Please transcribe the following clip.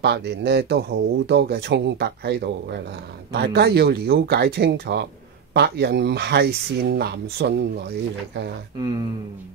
100年呢，都好多嘅衝突喺度㗎啦。大家要了解清楚，白人唔係善男信女嚟㗎。